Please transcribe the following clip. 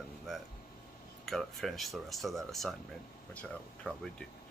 And that gotta finish the rest of that assignment, which I will probably do.